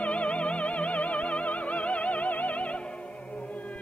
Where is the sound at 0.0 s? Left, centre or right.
Left.